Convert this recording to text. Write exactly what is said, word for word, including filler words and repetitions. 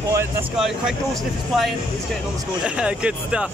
Point, let's go. Craig Dawson, if he's playing, he's getting on the score sheet. Good stuff.